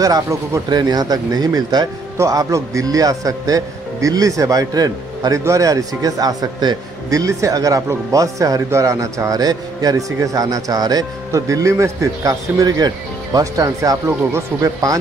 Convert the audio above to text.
अगर आप लोगों को ट्रेन यहाँ तक नहीं मिलता है तो आप लोग दिल्ली आ सकते हैं। दिल्ली से बाई ट्रेन हरिद्वार या ऋषिकेश आ सकते हैं। दिल्ली से अगर आप लोग बस से हरिद्वार आना चाह रहे या ऋषिकेश आना चाह रहे तो दिल्ली में स्थित काश्मीरी gate bus stand से आप लोगों को सुबह 5